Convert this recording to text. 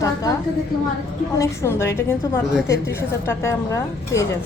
টাকা। অনেক সুন্দর। এটা কিন্তু মাত্র 33,000 টাকায় আমরা পেয়ে যাচ্ছি।